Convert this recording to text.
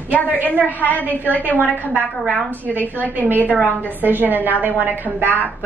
Yeah, they're in their head. They feel like they want to come back around to you. They feel like they made the wrong decision and now they want to come back.